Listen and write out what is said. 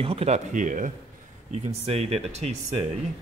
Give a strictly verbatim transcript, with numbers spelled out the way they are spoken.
You hook it up here, you can see that the T C